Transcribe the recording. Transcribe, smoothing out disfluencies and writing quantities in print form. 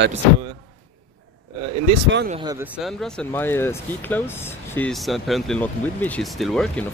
So in this one we have Sandra's and my ski clothes. She's apparently not with me, she's still working, of